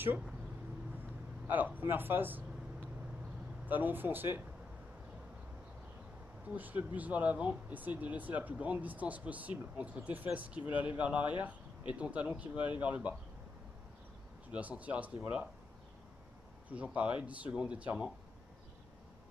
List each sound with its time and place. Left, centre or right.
1.5 s speech: right
3.6 s speech: right
6.5 s speech: right
14.5 s speech: right
16.6 s speech: right